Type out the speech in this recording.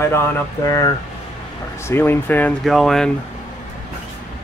Light on up there. Our ceiling fan's going.